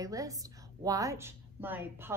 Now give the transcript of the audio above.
Playlist. Watch my